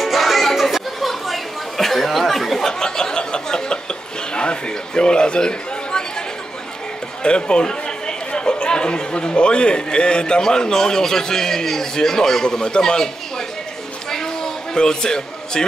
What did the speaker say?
Nada de fígado. Nada de fígado. ¿Qué voy a hacer? Es por... Oye, ¿está mal? No, yo no sé si... No, yo creo que no está mal. Pero si